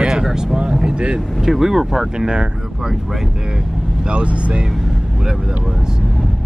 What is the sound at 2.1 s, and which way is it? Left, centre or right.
Speech, right.